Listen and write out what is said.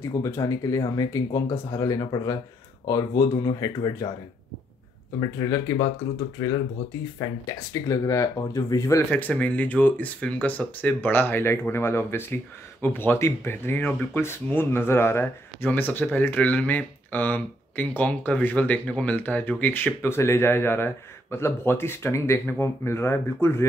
को बचाने के लिए हमें किंग कॉन्ग का सहारा लेना पड़ रहा है और वो दोनों head to head जा रहे हैं। तो मैं ट्रेलर की बात करूँ तो ट्रेलर बहुत ही फैंटेस्टिक लग रहा है और जो विजुअल इफेक्ट्स है मेनली जो इस फिल्म का सबसे बड़ा हाईलाइट होने वाला है ऑब्वियसली, वो बहुत ही बेहतरीन और बिल्कुल स्मूथ नज़र आ रहा है। जो हमें सबसे पहले ट्रेलर में किंग कॉन्ग का विजुअल देखने को मिलता है जो कि एक शिप पे उसे ले जाया जा रहा है, मतलब बहुत ही स्टनिंग देखने को मिल रहा है, बिल्कुल।